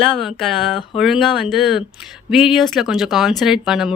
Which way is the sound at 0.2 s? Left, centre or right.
Centre.